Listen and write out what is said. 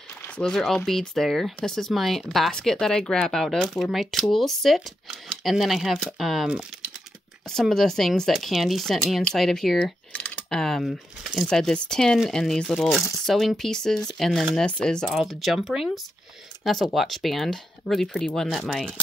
So those are all beads there. This is my basket that I grab out of where my tools sit. And then I have some of the things that Candye sent me inside of here, inside this tin, and these little sewing pieces. And then this is all the jump rings. That's a watch band. Really pretty one that my